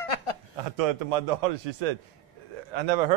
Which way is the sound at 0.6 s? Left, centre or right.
Right.